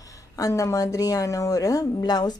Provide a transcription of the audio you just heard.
அந்த மாதிரியான ஒரு ப்ளவுஸ்.